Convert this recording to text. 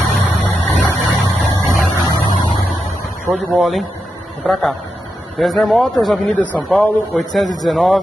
Show de bola, hein? Vem pra cá. Lesner Motors, Avenida São Paulo, 819.